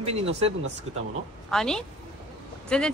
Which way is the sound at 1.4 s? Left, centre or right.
Centre.